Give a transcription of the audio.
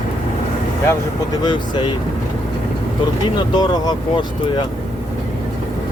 Я вже подивився, і турбіна дорого коштує.